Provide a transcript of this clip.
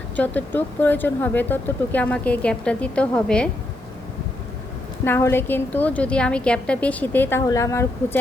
যতটুক প্রয়োজন হবে ততটুকু আমাকে গ্যাপটা দিতে হবে, না হলে কিন্তু যদি আমি গ্যাপটা বেশি দিই তাহলে আমার খুঁজে।